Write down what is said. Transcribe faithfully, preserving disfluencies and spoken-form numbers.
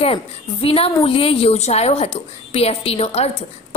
Camp વિનામૂલ્યે યોજાયો હતો. પીએફટીનો અર્થ.